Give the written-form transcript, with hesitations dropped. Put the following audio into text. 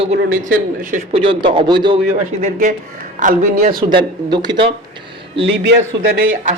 নিচ্ছেন শেষ পর্যন্ত অবৈধ অভিবাসীদেরকে আলবেনিয়া, সুদান, দুঃখিত, লিবিয়া, সুদানেই।